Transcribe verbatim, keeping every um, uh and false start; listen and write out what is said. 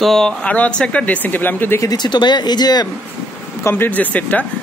তো আরও আছে একটা ড্রেসিং টেবিল, আমি একটু দেখিয়ে দিচ্ছি। তো ভাইয়া এই যে কমপ্লিট যে সেটটা।